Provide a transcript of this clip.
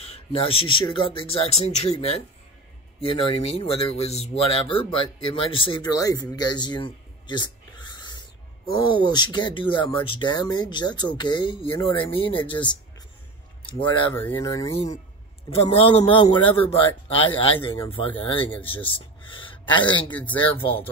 Now, she should have got the exact same treatment. You know what I mean? Whether it was whatever, but it might have saved her life if you guys didn't just, oh, well, she can't do that much damage. That's okay. You know what I mean? It just, whatever. You know what I mean? If I'm wrong, I'm wrong, whatever, but I think I'm fucking, I think it's just, I think it's their fault.